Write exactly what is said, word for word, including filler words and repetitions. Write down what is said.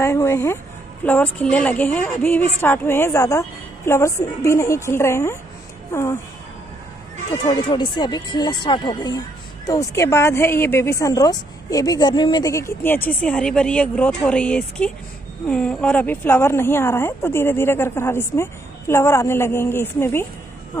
आए हुए हैं, फ्लावर्स खिलने लगे हैं, अभी भी स्टार्ट हुए हैं, ज़्यादा फ्लावर्स भी नहीं खिल रहे हैं, तो थोड़ी थोड़ी सी अभी खिलना स्टार्ट हो गई हैं। तो उसके बाद है ये बेबी सनरोज, ये भी गर्मी में देखिए कितनी अच्छी सी हरी भरी है, ग्रोथ हो रही है इसकी, और अभी फ्लावर नहीं आ रहा है, तो धीरे धीरे कर कर इसमें फ्लावर आने लगेंगे इसमें भी।